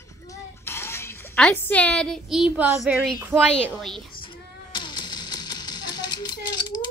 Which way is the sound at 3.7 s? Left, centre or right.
Centre.